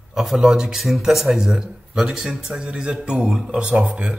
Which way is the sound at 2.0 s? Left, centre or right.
Centre.